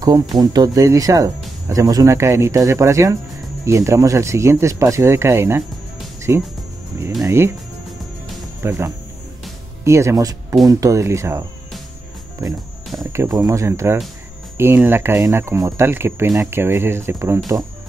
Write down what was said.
Con punto deslizado. Hacemos una cadenita de separación y entramos al siguiente espacio de cadena, ¿sí? Miren ahí, perdón, y hacemos punto deslizado. Bueno, aquí podemos entrar en la cadena como tal. Qué pena que a veces de pronto